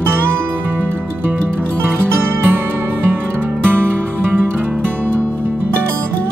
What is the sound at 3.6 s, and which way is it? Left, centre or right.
Music, right.